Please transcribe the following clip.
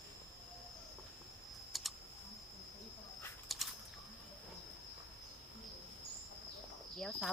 เดี๋ยวสาว